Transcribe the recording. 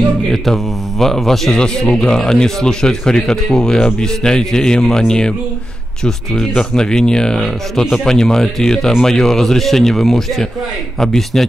Это ваша заслуга. Они слушают Харикатху, вы объясняете им, они чувствуют вдохновение, что-то понимают, и это мое разрешение, вы можете объяснять.